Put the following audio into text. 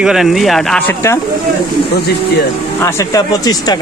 করেন? আশেরটা? 25 টাকা। আশেরটা 25 টাকা।